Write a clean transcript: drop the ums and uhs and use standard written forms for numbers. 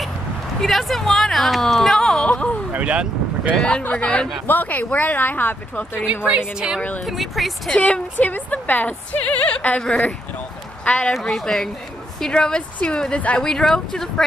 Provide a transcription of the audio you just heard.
He doesn't wanna. No. Are we done? We're good? We're good. Well, okay, we're at an IHOP at 12:30 in the morning in New Orleans. Can we praise Tim? Tim is the best ever. At everything. He drove us to this, we drove to the